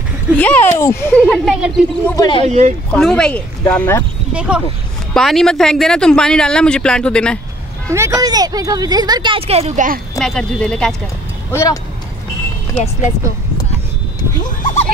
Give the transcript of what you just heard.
ये मैं करती हूँ, ये नू भाई डालना है। देखो पानी मत फेंक देना तुम, पानी डालना, मुझे प्लांट को देना है। मेरे को भी दे, मेरे को भी दे, इस बार कैच करूंगा। मैं कर दूँ, ले कैच कर, उधर आओ। Yes let's go.